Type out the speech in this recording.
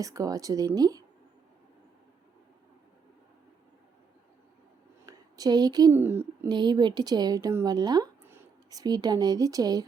చేసుకోవచ్చు దీన్ని. చేయికి నెయ్యి పెట్టి చేయటం వల్ల స్వీట్ అనేది చేయికి.